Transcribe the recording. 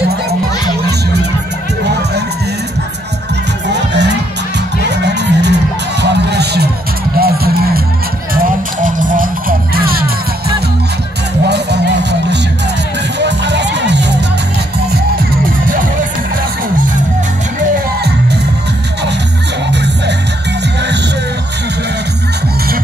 One on One Foundation, ONE ON ONE Foundation. That's the name. One on One Foundation. One on One Foundation. If you want other schools, their colleagues in other schools to know who is sick, then show to them.